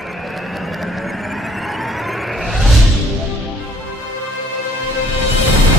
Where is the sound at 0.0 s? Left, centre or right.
Centre.